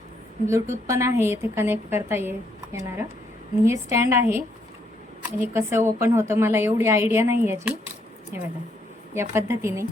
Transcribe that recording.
Bluetooth पण आहे येथे कनेक्ट करता येणारं. आणि हे स्टँड आहे. हे कसं ओपन होतं मला एवढी आयडिया नाही याची. हे बघा, या पद्धतीने.